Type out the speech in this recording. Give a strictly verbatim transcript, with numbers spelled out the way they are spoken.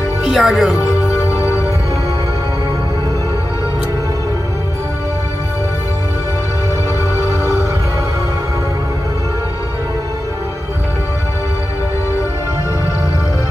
Iago.